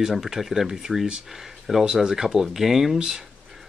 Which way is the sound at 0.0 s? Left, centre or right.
Centre.